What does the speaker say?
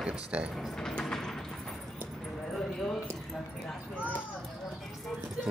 Good stay. Primero Dios, la terapia.